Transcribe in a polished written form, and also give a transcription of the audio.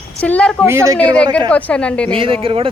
చిల్లర కోసం నీ దగ్గరకు వచ్చానండి. మీ దగ్గర కూడా.